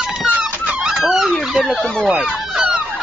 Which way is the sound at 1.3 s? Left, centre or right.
Centre.